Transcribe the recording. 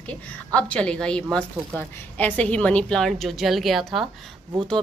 के अब चलेगा ये मस्त होकर। ऐसे ही मनी प्लांट जो जल गया था वो तो।